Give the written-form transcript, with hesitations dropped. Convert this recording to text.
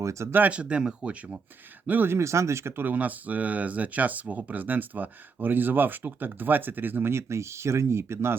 Далі, де ми хочемо. Ну і Володимир Олександрович, який у нас за час свого президентства організував штук так 20 різноманітної херні під назвою.